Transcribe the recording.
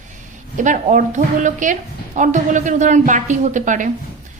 এবার অর্ধগোলকের উদাহরণ বাটি হতে পারে।